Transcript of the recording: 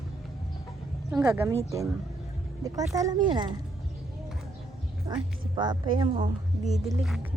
Anong gagamitin? Hindi ko ata alam yun ah. Ay, si Papa yan mo. Didilig.